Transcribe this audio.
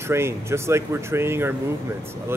Train, just like we're training our movements.